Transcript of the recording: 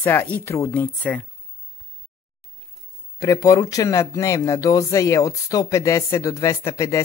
I trudnice. Preporučena dnevna doza je od 150 do 250.